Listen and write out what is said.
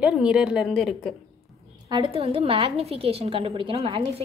மிரர்லேருந்து இருக்குது. அடுத்து வந்து மேக்னிஃபிகேஷன் கண்டுபிடிக்கணும்.